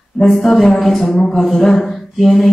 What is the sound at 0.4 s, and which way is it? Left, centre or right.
A woman's voice, centre.